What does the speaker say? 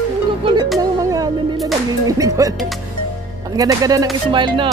Ang kukulit ng mga ano nila, nanginginig. Ang ganda-ganda ng smile na.